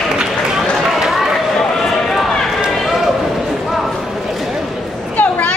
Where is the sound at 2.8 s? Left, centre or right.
Centre.